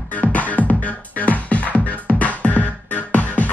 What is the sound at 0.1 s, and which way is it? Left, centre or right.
Music, left.